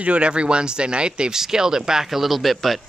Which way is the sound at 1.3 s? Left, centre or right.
Centre.